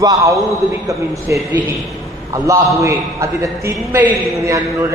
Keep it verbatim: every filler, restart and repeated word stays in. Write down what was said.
വ അഊദു ബിക മിൻ ശർരിഹി, അള്ളാഹുവെ, അതിന്റെ തിന്മയിൽ നിന്ന് ഞാൻ നിന്നോട്.